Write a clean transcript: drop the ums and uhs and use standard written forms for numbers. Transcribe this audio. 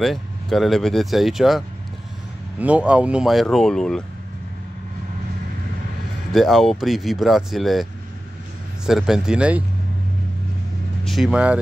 Care le vedeți aici nu au numai rolul de a opri vibrațiile serpentinei, ci mai are